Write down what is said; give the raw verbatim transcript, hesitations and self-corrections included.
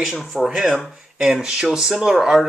For him and show similar art.